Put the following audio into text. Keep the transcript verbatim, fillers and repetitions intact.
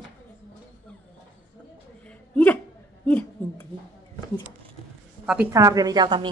Mira, mira, mira, mira. Papi está revirado también.